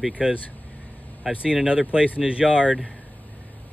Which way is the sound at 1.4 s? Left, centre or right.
Centre.